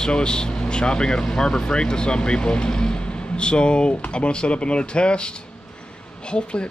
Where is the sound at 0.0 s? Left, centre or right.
Left.